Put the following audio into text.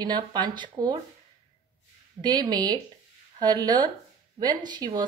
In a punch code they made her learn when she was.